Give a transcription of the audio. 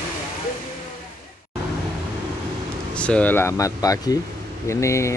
Selamat pagi. Ini